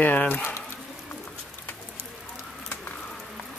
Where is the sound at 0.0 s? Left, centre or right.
Left.